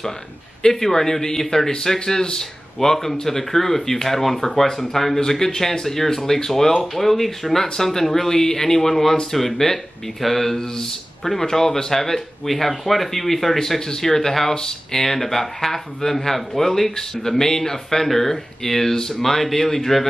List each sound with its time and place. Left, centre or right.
0.7 s speech: centre
13.6 s speech: centre